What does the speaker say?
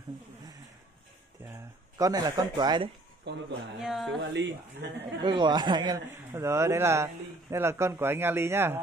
Con này là con của ai đấy? Con của chú Ali. Con của anh Ali. Rồi, đây là con của anh Ali nhá.